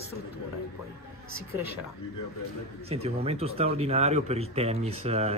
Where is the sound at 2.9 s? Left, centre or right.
Centre.